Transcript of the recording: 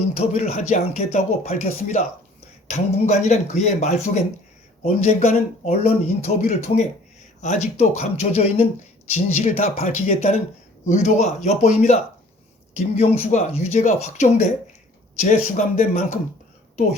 인터뷰를 하지 않겠다고 밝혔습니다. 당분간이란 그의 말 속엔 언젠가는 언론 인터뷰를 통해 아직도 감춰져 있는 진실을 다 밝히겠다는 의도가 엿보입니다. 김경수가 유죄가 확정돼 재수감된 만큼 또